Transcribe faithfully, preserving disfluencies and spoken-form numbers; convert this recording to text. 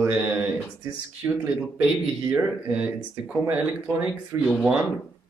Uh, it's this cute little baby here. Uh, it's the Koma Elektronik three oh one.